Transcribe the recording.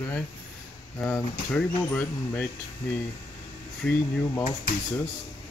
And Terry Warburton made me three new mouthpieces.